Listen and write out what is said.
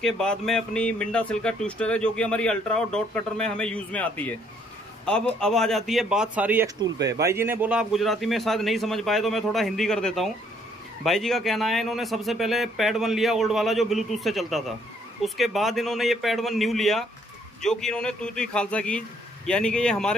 के बाद में अपनी मिंडा सिल्क का ट्विस्टर है जो कि हमारी अल्ट्रा और डॉट कटर में हमें यूज़ में आती है। अब आ जाती है बात सारी एक्स टूल पे। भाई जी ने बोला आप गुजराती में शायद नहीं समझ पाए तो मैं थोड़ा हिंदी कर देता हूँ। भाई जी का कहना है इन्होंने सबसे पहले पैड वन लिया ओल्ड वाला जो ब्लूटूथ से चलता था। उसके बाद इन्होंने ये pad one new लिया जो कि इन्होंने तुई तुई खालसा की, यानी कि ये हमारे।